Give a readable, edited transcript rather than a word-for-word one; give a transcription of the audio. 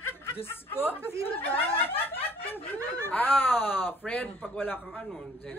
Diyos ko. Sino ba? Ah, friend, pag wala kang ano,